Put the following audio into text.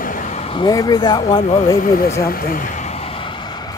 Maybe that one will lead me to something.